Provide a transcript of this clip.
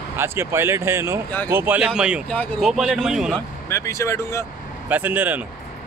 आज के पायलट है नो, को पायलट मैं हूँ, को पायलट मैं हूँ ना। मैं पीछे बैठूंगा। पैसेंजर है नो।